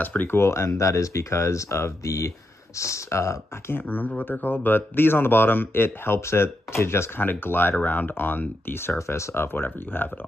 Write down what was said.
That's pretty cool, and that is because of the, I can't remember what they're called, but these on the bottom, it helps it to just kind of glide around on the surface of whatever you have it on.